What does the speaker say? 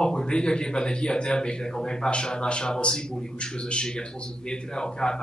Hogy lényegében egy ilyen terméknek a megvásárlásával szimbolikus közösséget hozunk létre a.